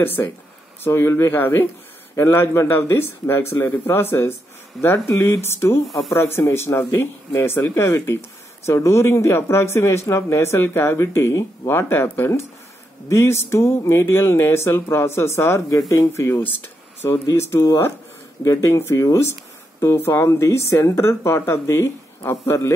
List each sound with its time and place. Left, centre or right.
0.0 s speech: left
1.3 s speech: left